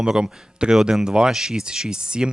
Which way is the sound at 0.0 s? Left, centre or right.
Centre.